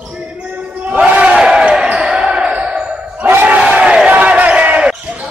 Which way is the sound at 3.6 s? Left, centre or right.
Centre.